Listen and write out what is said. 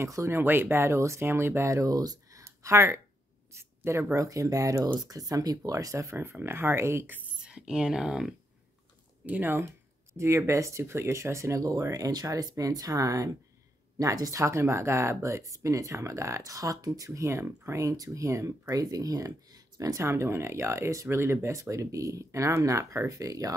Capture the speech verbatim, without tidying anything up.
Including weight battles, family battles, hearts that are broken battles, 'cause some people are suffering from their heartaches. And, um, you know, do your best to put your trust in the Lord and try to spend time not just talking about God, but spending time with God, talking to him, praying to him, praising him. Spend time doing that, y'all. It's really the best way to be. And I'm not perfect, y'all.